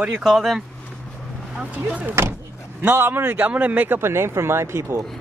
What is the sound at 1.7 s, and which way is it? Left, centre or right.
A man's voice, right.